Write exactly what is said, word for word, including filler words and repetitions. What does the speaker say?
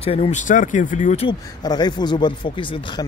ثاني ومشتركين في اليوتيوب راه غيفوزوا بهذا الفوكس اللي دخلنا.